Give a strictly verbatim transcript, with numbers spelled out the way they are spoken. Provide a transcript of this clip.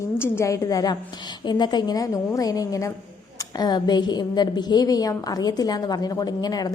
ഇഞ്ചിഞ്ചായിട്ട് തരാം എന്നൊക്കെ ഇങ്ങനെ നൂറേനെ ഇങ്ങനെ എന്താണ് ബിഹേവ് ചെയ്യാൻ അറിയത്തില്ല എന്ന് പറഞ്ഞതിനെ കൊണ്ട് ഇങ്ങനെ നടന്ന്.